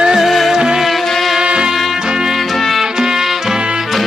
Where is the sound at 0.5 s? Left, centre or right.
Centre.